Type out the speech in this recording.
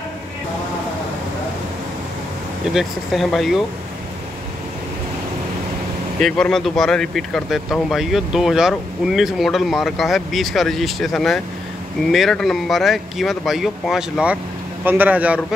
ये देख सकते हैं भाइयों, एक बार मैं दोबारा रिपीट कर देता हूँ भाइयों, 2019 मॉडल मार्का है, 20 का रजिस्ट्रेशन है, मेरठ नंबर है, कीमत भाइयों 5,15,000 रुपये।